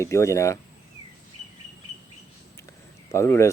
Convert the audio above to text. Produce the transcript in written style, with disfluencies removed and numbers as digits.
ပြောချင်တာဘာဖြစ်လို့လဲ။